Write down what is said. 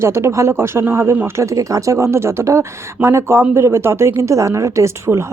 যতটা ভালো কষানো হবে, মশলা থেকে কাঁচা গন্ধ যতটা মানে কম বেরোবে, ততই কিন্তু রান্নাটা টেস্টফুল হবে।